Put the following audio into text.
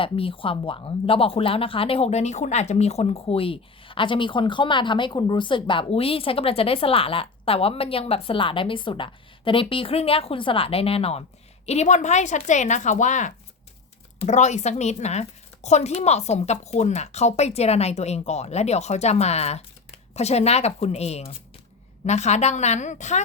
แบบมีความหวัง เราบอกคุณแล้วนะคะ ใน 6 เดือนนี้คุณอาจจะมีคนคุย อาจจะมีคนเข้ามาทำให้คุณรู้สึกแบบอุ๊ยฉันกำลังจะได้สละละแต่ว่ามันยังแบบสละได้ไม่สุดอะแต่ในปีครึ่งนี้คุณสละได้แน่นอน อิทธิพลไพ่ชัดเจนนะคะว่า รออีกสักนิดนะ คนที่เหมาะสมกับคุณอ่ะเขาไปเจรไนตัวเองก่อน แล้วเดี๋ยวเขาจะมา เผชิญหน้ากับคุณเอง นะคะ ดังนั้นถ้า